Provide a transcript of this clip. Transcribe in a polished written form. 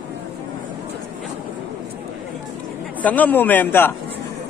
Sangam mo mem ta.